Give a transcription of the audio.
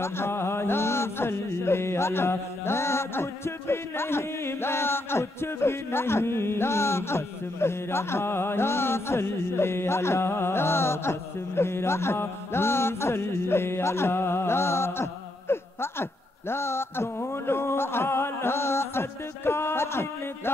माही सल्ले अला। मैं कुछ भी नहीं, मैं कुछ भी नहीं, बस मेरा माही सल्ले अला, बस मेरा माही सल्ले अला। दोनों आलम सदका जिनका।